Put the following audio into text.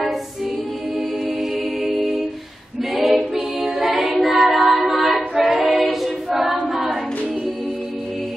See. Make me lame that I might praise you from my knees.